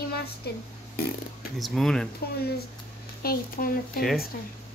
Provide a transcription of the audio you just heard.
Mustard. He's mooning. Pulling his, yeah, he's pulling the pants down.